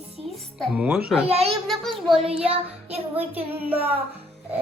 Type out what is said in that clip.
Сісти. Може? А я їм не дозволю, я їх викину на.